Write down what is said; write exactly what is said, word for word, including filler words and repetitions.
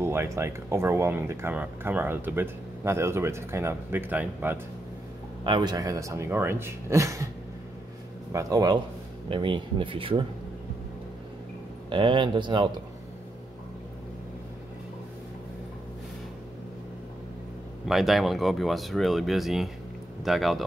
Light like overwhelming the camera camera a little bit. Not a little bit, kind of big time, but I wish I had something orange. But oh well, maybe in the future. And that's an auto. My diamond goby was really busy, dug out